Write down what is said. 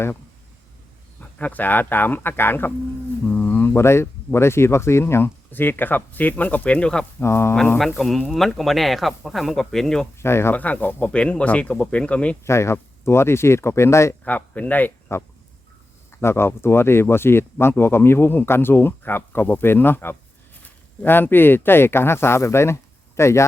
ครับ รักษาตามอาการครับ บ่ได้ฉีดวัคซีนหยัง ฉีดกะครับฉีดมันก็เป็นอยู่ครับ อ๋อ มันก็บ่แน่ครับบางครั้งมันก็เป็นอยู่ ใช่ครับ บางครั้งก็บ่เป็นบ่ฉีดก็บ่เป็นก็มี ใช่ครับ ตัวที่ฉีดก็เป็นได้ ครับเป็นได้ แล้วก็ตัวที่บ่ฉีดบางตัวก็มีภูมิคุ้มกันสูง ครับ ก็บ่เป็นเนาะ ครับ อันพี่ใจการรักษาแบบใดนะใจยา